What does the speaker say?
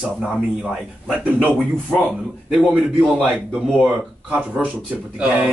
Now, I mean, like, let them know where you from. They want me to be on, like, the more controversial tip with the gang.